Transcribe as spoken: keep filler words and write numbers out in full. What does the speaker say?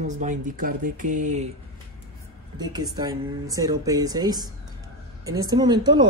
Nos va a indicar de que, de que está en cero P S I. En este momento lo